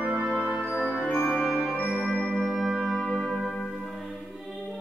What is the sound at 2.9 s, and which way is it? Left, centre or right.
Music, centre.